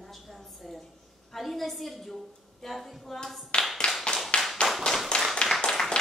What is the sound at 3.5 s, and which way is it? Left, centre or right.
Clapping, centre.